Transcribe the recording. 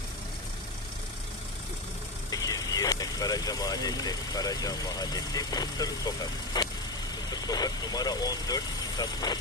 820 Karaca Mahallesi, Karaca Mahallesi, Mısır Sokak. Mısır Sokak numara 14.